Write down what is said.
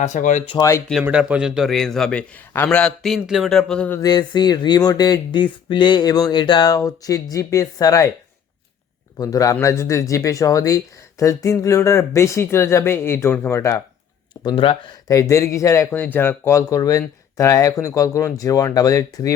আশা করে 6 কিলোমিটার পর্যন্ত রেঞ্জ হবে। আমরা 3 কিলোমিটার পর্যন্ত দিয়েছি রিমোটের ডিসপ্লে এবং এটা হচ্ছে জিপিএস ছাড়াই। বন্ধুরা, আমরা যদি জিপিএস সহ দিই তাহলে 3 কিলোমিটার বেশি চলে যাবে এই ড্রোন ক্যামেরাটা। বন্ধুরা, তাই দেরি কিসের, এখনই যারা কল করবেন তারা এখনই কল করুন 01883।